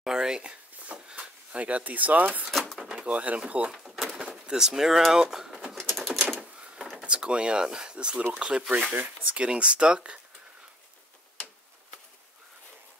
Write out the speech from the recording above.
Alright, I got these off. I'm gonna go ahead and pull this mirror out. What's going on? This little clip right here, it's getting stuck.